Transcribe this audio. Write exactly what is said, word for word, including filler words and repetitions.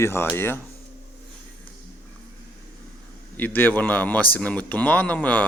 Бігає. Іде вона масляними туманами.